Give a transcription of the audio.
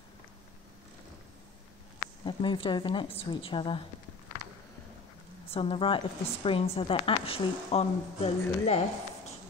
They've moved over next to each other. It's on the right of the screen, so they're actually on the left.